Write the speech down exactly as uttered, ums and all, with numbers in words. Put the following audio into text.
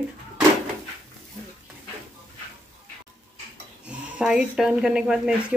Side turn करने के बाद मैं इसके।